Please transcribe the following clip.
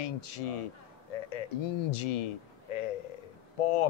Indie, pop.